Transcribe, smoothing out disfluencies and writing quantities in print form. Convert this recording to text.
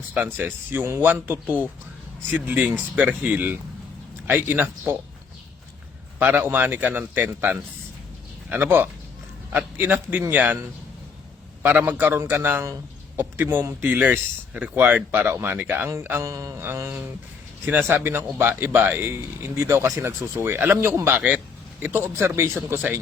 Circumstances, yung 1 to 2 seedlings per hill ay enough po para umani ka ng 10 tons. Ano po? At enough din yan para magkaroon ka ng optimum tillers required para umani ka. Ang sinasabi ng iba eh, hindi daw kasi nagsusuwi. Alam niyo kung bakit? Ito observation ko sa inyo.